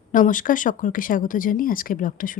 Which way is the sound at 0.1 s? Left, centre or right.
Left.